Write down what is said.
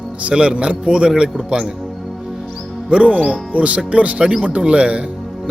சிலர் நற்போதனைகளை கொடுப்பாங்க. வெறும் ஒரு செக்குலர் ஸ்டடி மட்டும் இல்லை.